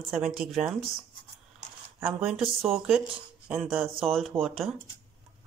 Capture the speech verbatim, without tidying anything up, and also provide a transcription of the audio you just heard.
seventy grams. I'm going to soak it in the salt water.